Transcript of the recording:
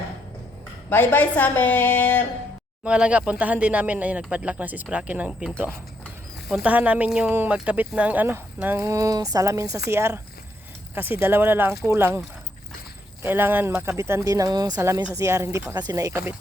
Bye-bye, Summer! Mga langga, puntahan din namin ay nagpadlock na si Spraki ng pinto. Puntahan namin yung magkabit ng ano, ng salamin sa CR. Kasi dalawa na lang ang kulang. Kailangan makabitan din ng salamin sa CR, hindi pa kasi naikabit.